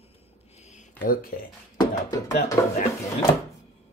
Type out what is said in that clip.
Okay, now put that one back in.